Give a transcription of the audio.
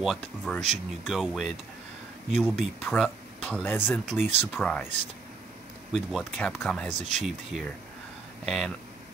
What version you go with, you will be pleasantly surprised with what Capcom has achieved here. And